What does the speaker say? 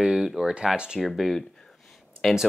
Boot or attached to your boot. And so